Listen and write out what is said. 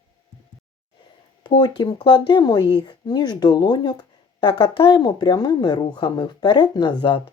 Потім кладемо їх між долоньок та катаємо прямими рухами вперед-назад.